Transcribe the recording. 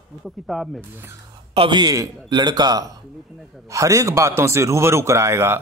वो तो किताब में भी है। अब ये लड़का हर एक बातों से रूबरू कराएगा।